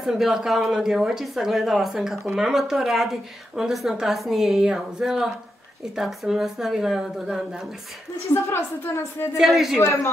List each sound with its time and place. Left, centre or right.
0.0 s a woman's voice: centre
8.8 s speech: left
9.4 s a woman's voice: centre